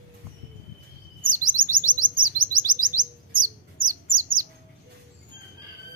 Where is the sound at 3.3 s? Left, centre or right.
Right.